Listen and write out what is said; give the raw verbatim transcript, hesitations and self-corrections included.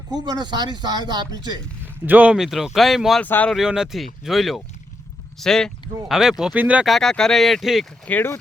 ખૂબ અને સારી સહાયતા આપી છે. જો મિત્રો, કઈ મોલ સારો રહ્યો નથી, જોઈ લો છે. હવે ભૂપેન્દ્ર કાકા કરે એ ઠીક, ખેડૂત.